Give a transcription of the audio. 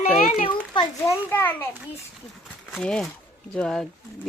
અને ઉપર ઝંડા અને બિસ્કિટ. હે, જો આ.